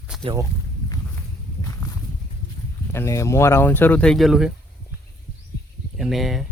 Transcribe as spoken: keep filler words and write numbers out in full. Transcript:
જો, અને મોર આવવાનું શરૂ થઈ ગયેલું છે અને.